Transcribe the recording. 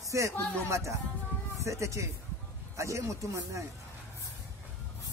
Sai ya ɓullo mata, sai ta ce, ashe mutumin nan.